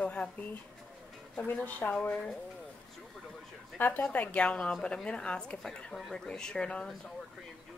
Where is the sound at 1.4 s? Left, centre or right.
Left.